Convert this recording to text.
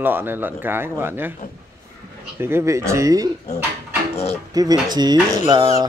Lợn này lợn cái các bạn nhé. Thì cái vị trí là.